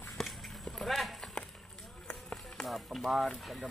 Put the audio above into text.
Napabar taga.